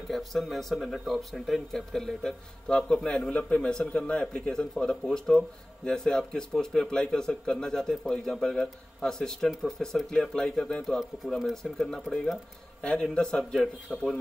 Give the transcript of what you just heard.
Caption mention in the top center in capital letter. तो आपको अपना एनवेलप पे मेंशन करना है application for the post of, जैसे आप किस पोस्ट पे अप्लाई करना चाहते हैं। फॉर एग्जांपल अगर असिस्टेंट प्रोफेसर के लिए अप्लाई कर रहे हैं तो आपको पूरा मेंशन करना पड़ेगा। And in the subject, suppose.